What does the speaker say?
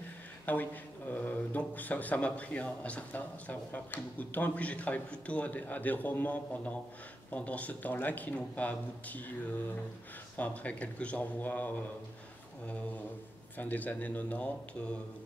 Ah oui, donc ça m'a pris ça m'a pris beaucoup de temps. Et puis j'ai travaillé plutôt à des romans pendant ce temps-là qui n'ont pas abouti, enfin, après quelques envois fin des années 90.